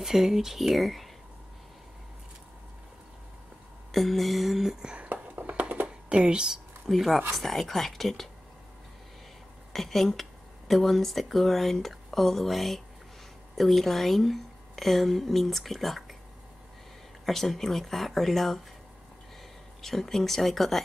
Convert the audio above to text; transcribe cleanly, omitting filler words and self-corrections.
Food here. And then there's wee rocks that I collected. I think the ones that go around all the way, the wee line, means good luck or something like that, or love, something. So I got that.